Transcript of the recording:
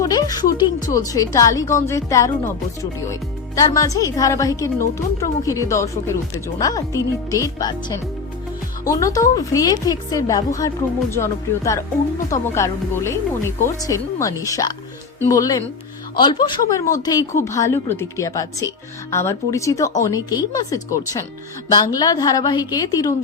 Shooting চলছে টালিগঞ্জের 13 নম্বর স্টুডিওয়। তার মাঝেই ধারাবাহিকের নতুন প্রমো ঘিরে দর্শকের উত্তেজনা তিনি টের পাচ্ছেন। উন্নত ভিএফএক্স এর ব্যবহার প্রমোর জনপ্রিয়তার অন্যতম কারণ বলে মনে করছেন মনীষা। বললেন, অল্প সময়ের মধ্যেই খুব ভালো প্রতিক্রিয়া পাচ্ছি। আমার পরিচিত অনেকেই মেসেজ করছেন। বাংলা ধারাবাহিকে।